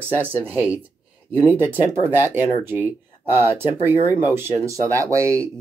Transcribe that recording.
Excessive hate. You need to temper that energy, temper your emotions, so that way